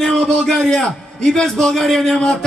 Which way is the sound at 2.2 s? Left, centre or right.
Centre.